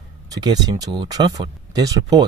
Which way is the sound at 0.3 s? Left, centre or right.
Centre.